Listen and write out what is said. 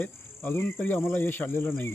अजून तरी आम्हाला यश आलेलं नाही.